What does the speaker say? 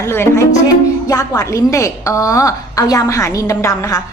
เลยนะคะอย่างเช่น ยากวาดลิ้นเด็ก เอายามหานินดำๆนะคะ